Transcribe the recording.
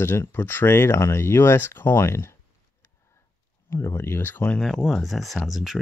Portrayed on a U.S. coin. I wonder what U.S. coin that was. That sounds intriguing.